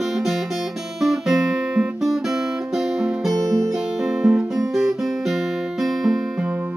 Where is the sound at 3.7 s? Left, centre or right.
Centre.